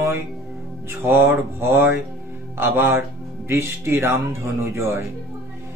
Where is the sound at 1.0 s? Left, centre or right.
Right.